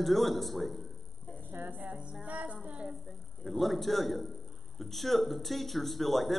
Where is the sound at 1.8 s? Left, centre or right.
Right.